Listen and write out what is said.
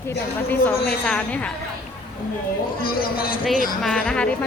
ที่ 1 วันที่ 2 เมษายนนี่ค่ะ รีบมานะคะรีบมา